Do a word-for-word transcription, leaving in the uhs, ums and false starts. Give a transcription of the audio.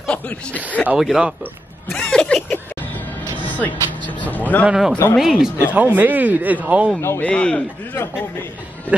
Oh shit. I will get off. Is this like chips ahoy? No, no, no, it's homemade. It's homemade. It's homemade. No, it's not. These are homemade.